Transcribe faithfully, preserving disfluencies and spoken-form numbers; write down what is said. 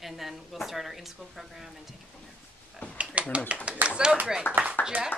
And then we'll start our in-school program and take it from there. But pretty Very nice. So great. Jeff?